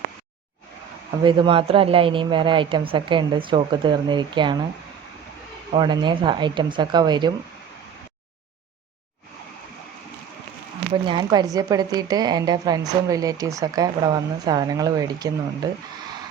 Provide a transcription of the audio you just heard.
അപ്പോൾ ഇത് മാത്രമല്ല, ഇനിയും വേറെ ഐറ്റംസൊക്കെ ഉണ്ട്. സ്റ്റോക്ക് തീർന്നിരിക്കുകയാണ്. ഉടനെ ഐറ്റംസൊക്കെ വരും. അപ്പോൾ ഞാൻ പരിചയപ്പെടുത്തിയിട്ട് എന്റെ ഫ്രണ്ട്സും റിലേറ്റീവ്സൊക്കെ ഇവിടെ വന്ന് സാധനങ്ങൾ മേടിക്കുന്നുണ്ട്.